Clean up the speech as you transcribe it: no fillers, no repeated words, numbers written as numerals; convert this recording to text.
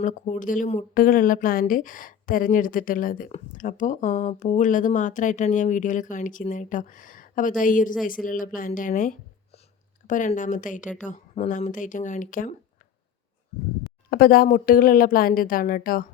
നമ്മൾ കൂടുതലും മുട്ടുകളുള്ള പ്ലാന്റ് തിരഞ്ഞെടുത്തിട്ടുള്ളത്. അപ്പോൾ പൂവുള്ളത് മാത്രമായിട്ടാണ് ഞാൻ വീഡിയോയിൽ കാണിക്കുന്നത് കേട്ടോ. അപ്പോൾ ഇതാ ഈ ഒരു സൈസിലുള്ള പ്ലാന്റാണേ. അപ്പോൾ രണ്ടാമത്തെ ഐറ്റം കേട്ടോ. മൂന്നാമത്തെ ഐറ്റം കാണിക്കാം. അപ്പോൾ ഇതാ മുട്ടുകളുള്ള പ്ലാന്റ് ഇതാണ് കേട്ടോ.